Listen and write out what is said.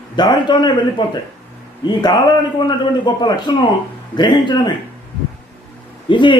దానితోనే వెళ్ళిపోతాయి. ఈ కాలానికి ఉన్నటువంటి గొప్ప లక్షణం గ్రహించడమే. ఇది.